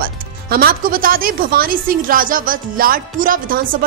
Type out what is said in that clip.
हम आपको बता दें, भवानी सिंह राजावत लाडपुरा विधानसभा